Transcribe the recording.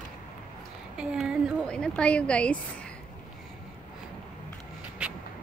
Ayan, okay na tayo, guys.